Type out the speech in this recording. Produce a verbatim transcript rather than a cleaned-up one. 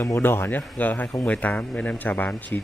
Màu đỏ nhé, G hai không một tám bên em chào bán chín.